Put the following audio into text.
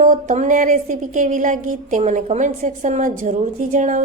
તમને આ રેસીપી કેવી લાગી તે મને કમેન્ટ સેક્શનમાં જરૂરથી જણાવો.